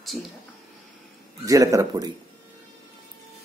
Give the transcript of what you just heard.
జీలకర్ర పొడి.